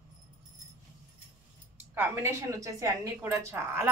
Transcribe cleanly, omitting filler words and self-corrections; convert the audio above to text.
Combination వచ్చేసి అన్నీ కూడా చాలా.